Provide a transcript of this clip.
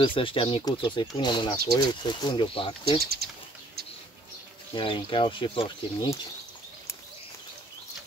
Ăștia micuți o să-i punem înapoi, o să-i pun deoparte. Ia, încă au și foarte mici.